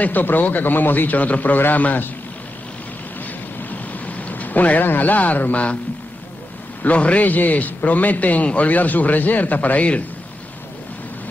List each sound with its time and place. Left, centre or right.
0.0 s a man's voice: left
3.7 s a sound: left
6.8 s a man's voice: left